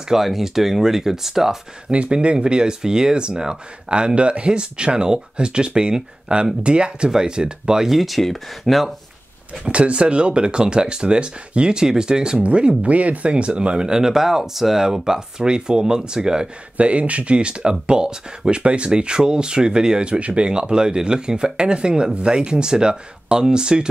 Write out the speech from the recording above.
Guy, and he's doing really good stuff, and he's been doing videos for years now, and his channel has just been deactivated by YouTube. Now, to set a little bit of context to this, YouTube is doing some really weird things at the moment, and about 3-4 months ago, they introduced a bot which basically trawls through videos which are being uploaded, looking for anything that they consider unsuitable.